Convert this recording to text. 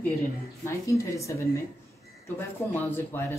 पेरे ने 1937 में tobacco mosaic virus.